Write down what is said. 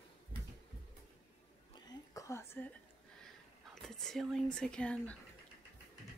Okay, closet, melted ceilings again.